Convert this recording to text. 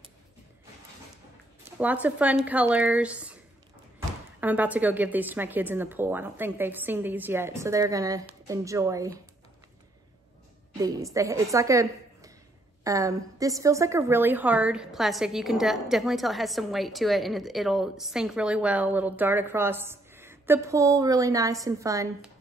Lots of fun colors. I'm about to go give these to my kids in the pool. I don't think they've seen these yet, so they're gonna enjoy these. It's like a, this feels like a really hard plastic. You can definitely tell it has some weight to it, and it'll sink really well. It'll dart across the pool really nice and fun.